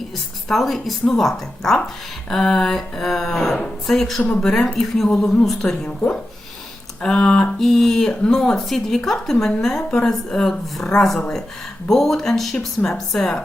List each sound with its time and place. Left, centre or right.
0.4 s speech: centre
4.2 s speech: centre
4.4 s a woman's voice: centre
7.0 s a woman's voice: centre